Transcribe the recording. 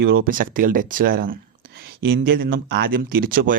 European ശക്തികൾ ഡച്ചുകാരാണ്. ഇന്ത്യയിൽ നിന്നും ആദ്യം തിരിച്ചുപോയ